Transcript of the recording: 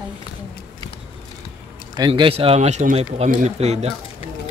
Ayun guys, masyumay po kami ni Frida.